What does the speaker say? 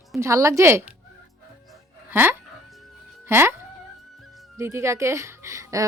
ঝাল লাগছে? হ্যাঁ হ্যাঁ, ঋতিকাকে।